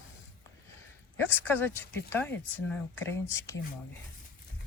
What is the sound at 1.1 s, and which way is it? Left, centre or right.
Speech, centre.